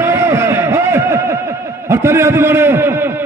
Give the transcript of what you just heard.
हथनी हाथ मारो।